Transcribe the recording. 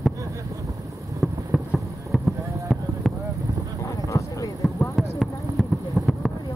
Come fate?